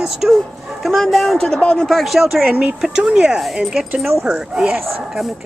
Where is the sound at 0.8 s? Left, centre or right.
Centre.